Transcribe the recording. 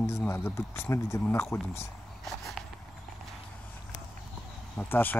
Не знаю, надо будет посмотреть, где мы находимся. Наташа.